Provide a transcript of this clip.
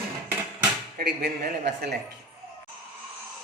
ಕಡೆಗೆ ಬೆಂದ ಮೇಲೆ ಮಸಾಲೆ ಹಾಕಿ.